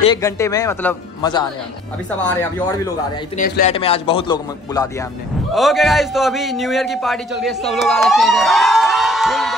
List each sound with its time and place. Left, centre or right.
0.0 s a man's voice: centre
3.3 s a man's voice: left
5.5 s a man's voice: centre